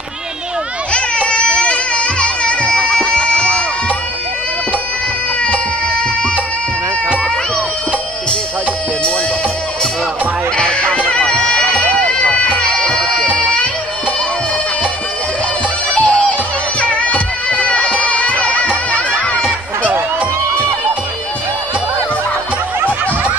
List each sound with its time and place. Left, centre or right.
0.9 s music: left
10.6 s music: left
15.9 s music: left